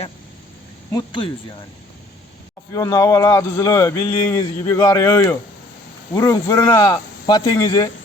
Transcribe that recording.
Mutluyuz yani. Afyon havalar dızılıyor. Bildiğiniz gibi kar yağıyor. Vurun fırına patenizi.